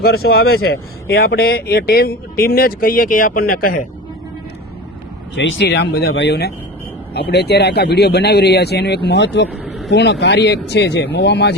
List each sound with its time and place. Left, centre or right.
0.0 s speech: left
5.3 s speech: left
9.5 s a sound: centre
9.9 s speech: left